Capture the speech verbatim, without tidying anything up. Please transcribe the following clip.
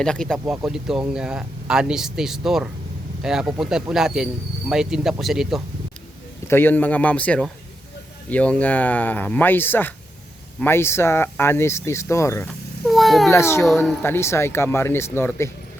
Nakita po ako dito ang uh, Honesty Store. Kaya pupunta po natin, may tinda po siya dito. Ito yun mga ma'am sir, oh. Yung uh, Maisa. Maisa Honesty Store. Poblasyon Talisay, Camarines Norte.